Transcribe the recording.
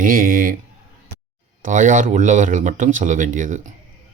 தாயார் உள்ளவர்கள் மட்டும் சொல்ல வேண்டியது.